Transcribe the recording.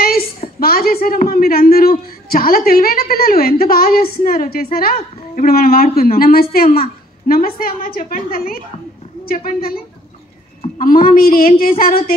Nice, బాగా చేశారమ్మా మీరు అందరూ. చాలా తెలివైన పిల్లలు, ఎంత బాగా చేస్తున్నారు. చేశారా? ఇప్పుడు మనం వాడుకుందాం. నమస్తే అమ్మా. నమస్తే అమ్మా, చెప్పండి తల్లి, చెప్పండి తల్లి. అమ్మా మీరు ఏం చేశారో.